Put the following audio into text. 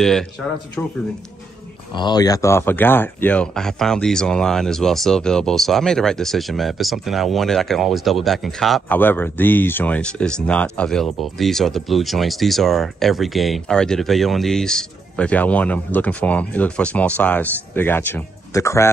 Yeah. Shout out to Trophy Room. Oh, y'all thought I forgot. Yo, I found these online as well, still available. So I made the right decision, man. If it's something I wanted, I can always double back and cop. However, these joints is not available. These are the blue joints. These are every game. I already did a video on these, but if y'all want them, looking for them, you're looking for a small size, they got you. The craft.